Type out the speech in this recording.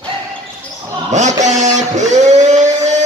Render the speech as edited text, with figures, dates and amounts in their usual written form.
Mata.